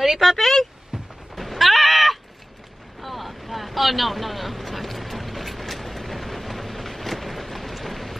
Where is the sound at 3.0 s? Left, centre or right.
Centre.